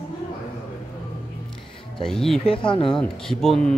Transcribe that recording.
자, 이 회사는 기본